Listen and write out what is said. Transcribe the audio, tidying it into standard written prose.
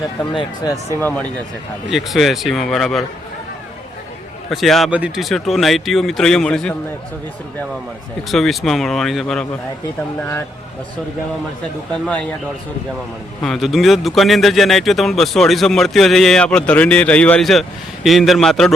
તમને 180માં મળી જશે ખાલી. 180માં, બરાબર. પછી આ બધી ટી શર્ટો, નાઇટીઓ મિત્રો અહીંયા મળે છે. તમને 120 રૂપિયામાં મળશે. 120માં મળવાની છે, બરાબર. નાઇટી તમને આ 200 રૂપિયામાં મળશે દુકાનમાં, અહીંયા 150 રૂપિયામાં મળી જશે. હા, તો મિત્રો, દુકાનની અંદર જે નાઇટીઓ તમને 200 250 મળતી હોય છે, એ આપણે ધરોઈની રવિવારી છે, એની અંદર માત્ર.